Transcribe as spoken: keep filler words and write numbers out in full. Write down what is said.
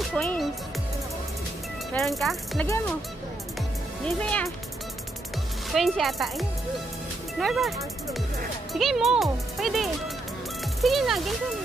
Coins. Meron ka? Lagyan mo. Dito ya. Coins yata. Ayan. Norba. Sige mo. Pwede. Sige na, ganyan.